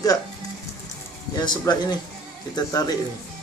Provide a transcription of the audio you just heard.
Juga yang sebelah ini kita tarik ni.